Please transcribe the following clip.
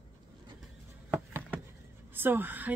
So I